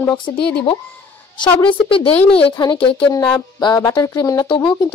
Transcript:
বক্সে দিয়ে দিব। সব রেসিপি দেইনি এখানে, কেকের না বাটার ক্রিমের না, তবুও কিন্তু।